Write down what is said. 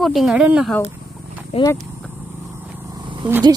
Boating, I don't know how. Like this.